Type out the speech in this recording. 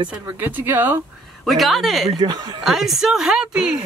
Said we're good to go. We got it! We got it. I'm so happy!